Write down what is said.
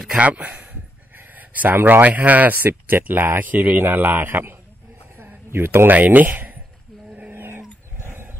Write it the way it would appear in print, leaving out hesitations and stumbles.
ครับ357 หลาคีรีนาลาครับ อยู่ตรงไหนนี่